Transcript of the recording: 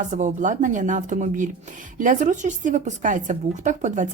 Газове обладнання на автомобіль. Для зручності випускається в бухтах по 20.